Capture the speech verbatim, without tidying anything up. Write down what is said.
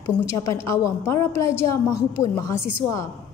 pengucapan awam para pelajar mahupun mahasiswa.